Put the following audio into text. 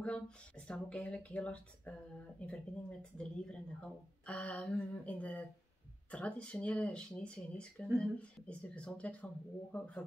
Staan ook eigenlijk heel hard in verbinding met de lever en de gal. In de traditionele Chinese geneeskunde is de gezondheid van de ogen